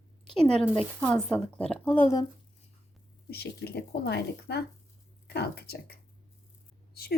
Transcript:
Kenarındaki fazlalıkları alalım. Bu şekilde kolaylıkla kalkacak.